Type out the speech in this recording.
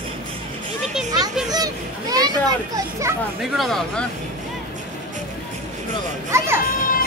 ఇది కిందకి. నీకు కూడా కావాలా? నీకు కూడా కావాలా?